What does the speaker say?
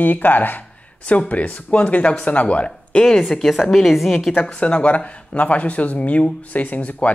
E, cara, seu preço, quanto que ele tá custando agora? Esse aqui, essa belezinha aqui, tá custando agora na faixa dos seus 1.640.